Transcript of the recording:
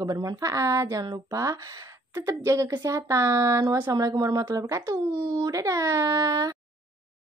Bermanfaat. Jangan lupa tetap jaga kesehatan. Wassalamualaikum warahmatullahi wabarakatuh. Dadah.